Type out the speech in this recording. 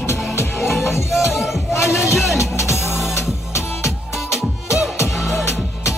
Aïe, aïe, aïe.